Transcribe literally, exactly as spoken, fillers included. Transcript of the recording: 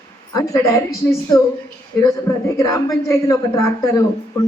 అట్లా డైరెక్షన్ ఇస్తూ ఈరోజు ప్రతి గ్రామ పంచాయతీలో ఒక ట్రాక్టరు.